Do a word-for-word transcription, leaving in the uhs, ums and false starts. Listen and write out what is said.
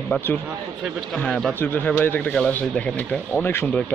বাচ্চুর, হ্যাঁ, বাচ্চুর ফেভারিট একটা কালার, দেখেন একটা অনেক সুন্দর একটা।